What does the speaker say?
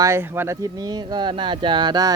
วันอาทิตย์นี้ก็น่าจะได้